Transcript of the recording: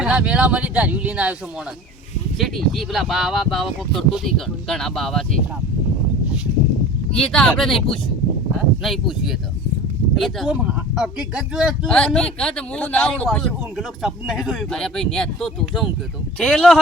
પેલા મેળામાં ધાર્યું લઈને આવ્યો છે માણસ. શેઠી જી પેલા બાવા બાવા કોક કરતો હતી, ઘણા બાવા છે. એ તો આપણે નહીં પૂછ્યું, નહીં પૂછ્યું એ તો. એ તો તું આમ હકીકત જોઈએ તું એનો? એટલે હકીકત હું ના ઓળખું. તારી વાસે ઊંઘલો સપનું નહીં જોયું. અરે ભાઈ, નેત તો તું શું કહેતો? ઠેલો.